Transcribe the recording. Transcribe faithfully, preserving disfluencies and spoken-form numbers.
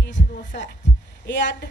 Seasonal effect. And.